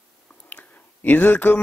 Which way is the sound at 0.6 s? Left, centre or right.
Left.